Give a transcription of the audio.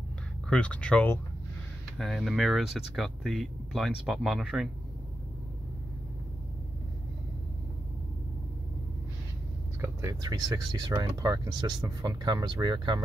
Cruise control. In the mirrors it's got the blind spot monitoring. It's got the 360 surround parking system, front cameras, rear cameras.